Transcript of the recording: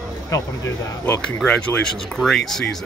help them do that. Well, congratulations. Great season.